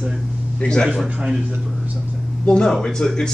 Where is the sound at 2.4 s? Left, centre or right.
Centre.